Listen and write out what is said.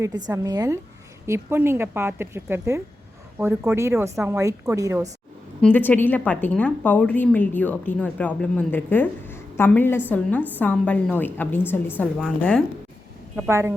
வீட்டு சமையல். இப்போ நீங்கள் பார்த்துட்ருக்கிறது ஒரு கொடி ரோஸ் தான், ஒயிட் கொடி ரோஸ். இந்த செடியில் பார்த்தீங்கன்னா பவுட்ரி மில்டியூ அப்படின்னு ஒரு ப்ராப்ளம் வந்திருக்கு. தமிழில் சொல்லணும்னா சாம்பல் நோய் அப்படின்னு சொல்லுவாங்க. இங்கே பாருங்கள்.